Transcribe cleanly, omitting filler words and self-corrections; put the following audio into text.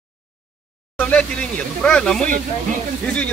Оставлять или нет? Ну правильно, мы, извините,